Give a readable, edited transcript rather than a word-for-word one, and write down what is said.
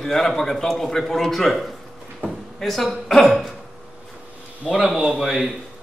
Dinara, pa ga toplo preporučujem. E sad, moramo.